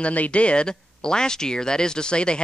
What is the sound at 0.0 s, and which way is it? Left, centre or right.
Speech, left.